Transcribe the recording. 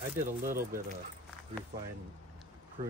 I did a little bit of refined pruning.